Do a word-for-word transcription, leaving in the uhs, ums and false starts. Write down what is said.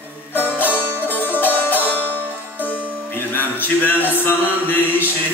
Bilmem ki ben sana ne işi.